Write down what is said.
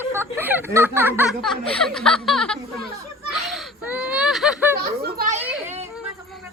ए, काय गप्पा नाही, काय. सासूबाई.